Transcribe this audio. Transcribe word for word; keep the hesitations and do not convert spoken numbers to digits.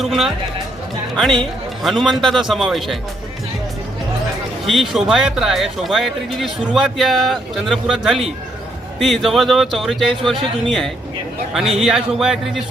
रुग्ण आणि हनुमंताचा समावेश आहे. ही शोभायात्रा, या शोभायात्रेची जी सुरुवात या चंद्रपुरात झाली ती जवळजवळ चौवेचाळीस वर्षे जुनी आहे आणि ही या शोभायात्रेची.